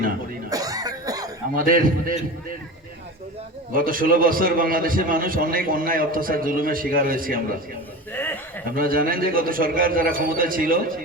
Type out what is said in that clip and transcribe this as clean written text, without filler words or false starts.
না। আমাদের গত 16 বছর বাংলাদেশের মানুষ অনেক অন্যায়, অত্যাচার, জুলুমের শিকার হয়েছি আমরা। আপনারা জানেন যে গত সরকার যারা ক্ষমতায় ছিল,